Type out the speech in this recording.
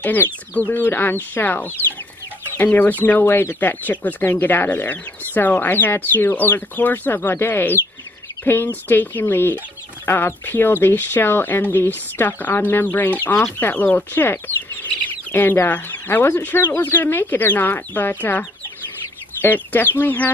And it's glued on shell. And there was no way that that chick was going to get out of there. So I had to, over the course of a day, painstakingly peel the shell and the stuck on membrane off that little chick. And I wasn't sure if it was going to make it or not, but it definitely has.